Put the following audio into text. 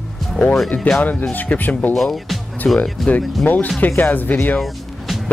or down in the description below to the most kick-ass video.